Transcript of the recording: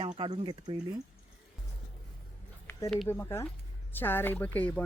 हांव काडून घेता पयलीं. तर हे म्हाका 4 हे केळी.